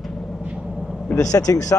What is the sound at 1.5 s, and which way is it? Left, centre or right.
Speech, left.